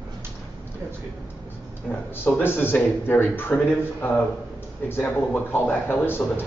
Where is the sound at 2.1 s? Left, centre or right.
Left.